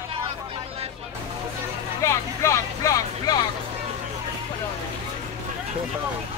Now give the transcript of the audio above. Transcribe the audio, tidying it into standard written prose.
Block, block, block, block.